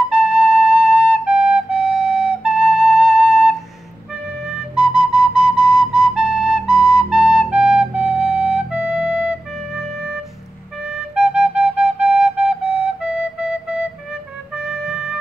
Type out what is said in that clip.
(no speech)